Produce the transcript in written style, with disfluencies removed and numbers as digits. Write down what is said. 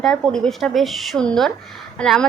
পরিবেশটা বেশ সুন্দর। আর আমার।